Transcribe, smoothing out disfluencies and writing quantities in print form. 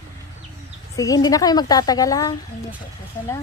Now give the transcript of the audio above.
Sige, hindi na kami magtatagal ha. Salamat.